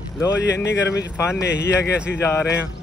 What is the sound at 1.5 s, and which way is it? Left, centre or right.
Speech, left.